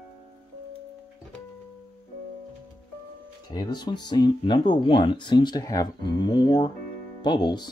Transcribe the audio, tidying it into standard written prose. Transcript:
Okay, this one seems, number one seems to have more bubbles.